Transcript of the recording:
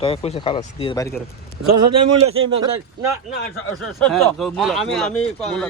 টাকা কইছে খালাস দিয়ে বাইরে করে। 600 টাকা মূল্য সেই না না সত্য। আমি।